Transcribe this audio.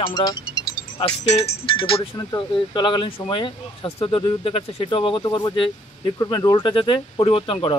আমরা আজকে ডেপুটেশন চলাকালীন সময়ে স্বাস্থ্য অধিদপ্তরের কাছে সেটা অবগত করবো যে রিক্রুটমেন্ট রোলটা যাতে পরিবর্তন করা।